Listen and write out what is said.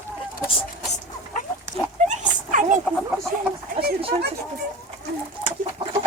Kızım bir şey olmaz. Aşağı dışarı çıktı.